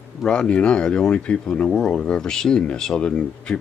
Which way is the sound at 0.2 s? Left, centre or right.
Centre.